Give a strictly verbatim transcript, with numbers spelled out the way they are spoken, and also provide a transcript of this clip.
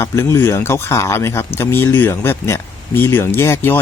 เหลืองๆขาวๆไหมครับ จะมีเหลืองแบบเนี่ยมีเหลืองแยกย่อย